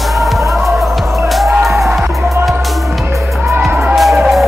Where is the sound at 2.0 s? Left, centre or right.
Right.